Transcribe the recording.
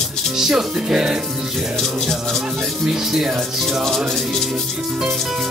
Shut the curtains, yellow, let me see outside.